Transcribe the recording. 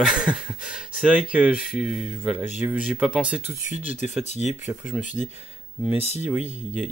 C'est vrai que je suis, voilà, j'ai pas pensé tout de suite, j'étais fatigué, puis après je me suis dit, mais si, oui,